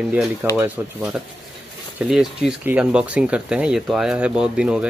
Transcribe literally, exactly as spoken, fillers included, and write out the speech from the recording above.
India लिखा हुआ है, स्वच्छ भारत। चलिए इस चीज़ की अनबॉक्सिंग करते हैं। ये तो आया है, बहुत दिन हो गए।